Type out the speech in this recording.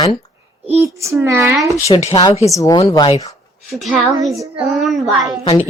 Each man should have his own wife. Should have his own wife. And